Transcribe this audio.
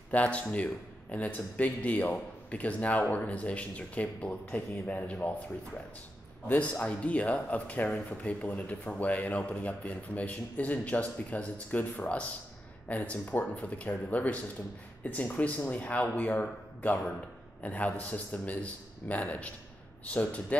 That's new, and it's a big deal because now organizations are capable of taking advantage of all three threads. This idea of caring for people in a different way and opening up the information isn't just because it's good for us and it's important for the care delivery system. It's increasingly how we are governed and how the system is managed. So today,